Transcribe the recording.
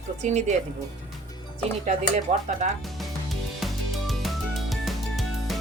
একটু চিনি দিয়ে দিব। চিনিটা দিলে ভর্তাটা।